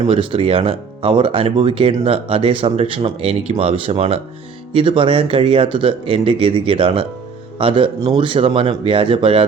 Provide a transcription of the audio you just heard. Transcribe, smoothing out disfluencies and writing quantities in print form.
ഒരു സ്ത്രീയാണ്. അവർ അനുഭവിക്കേണ്ടുന്ന അതേ സംരക്ഷണം എനിക്കും ആവശ്യമാണ്. ഇത് പറയാൻ കഴിയാത്തത് എന്റെ ഗതികേടാണ്. അത് 100% വ്യാജ.